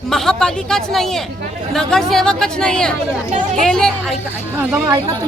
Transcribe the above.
महापालिकाच नाहीये, नगरसेवकच नाहीये. गेले, ऐका, ऐका.